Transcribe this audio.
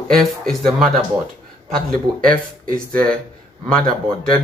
F is the motherboard. Part label F is the motherboard. Then